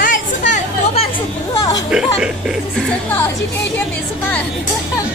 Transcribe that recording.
爱吃饭多半是不饿，这是真的。今天一天没吃饭。